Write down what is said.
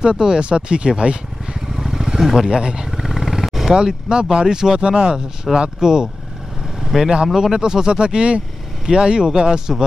तो ऐसा ठीक है भाई, बढ़िया है। कल इतना बारिश हुआ था ना रात को, हम लोगों ने तो सोचा था कि क्या ही होगा आज सुबह।